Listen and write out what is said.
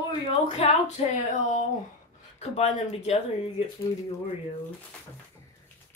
Oreo Cowtail. Combine them together and you get Fruity Oreos.